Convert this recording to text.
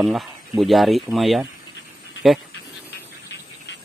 Lah, bujari lumayan. Oke.